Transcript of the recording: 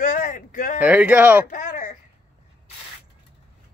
Good, good. There you go. Better.